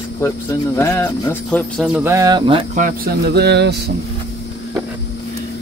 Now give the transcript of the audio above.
Clips into that, and this clips into that, and that claps into this, and